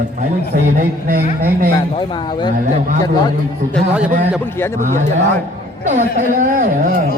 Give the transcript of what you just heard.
หมายเลข4ใน 800มาเว้ย มาแล้วมา 700 700อย่าเพิ่งเขียนอย่าเพิ่งเขียน700 โดดไปเลยเออ